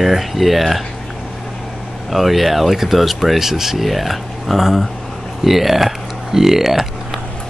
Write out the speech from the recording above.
Yeah. Oh yeah, look at those braces. Yeah. Uh-huh. Yeah. Yeah.